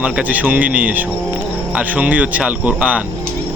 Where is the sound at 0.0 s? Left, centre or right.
Centre.